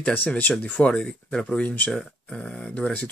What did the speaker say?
Tesse invece al di fuori della provincia dove era situato.